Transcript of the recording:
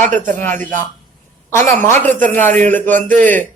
மாற்றுத்திறனாளி தான். ஆனால் மாற்றுத்திறனாளிகளுக்கு வந்து